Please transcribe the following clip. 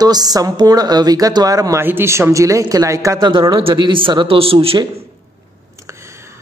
તો સંપૂર્ણ વિગતવાર માહિતી સમજી લે કે લાયકાતના ધોરણો, જરૂરી શરતો શું છે.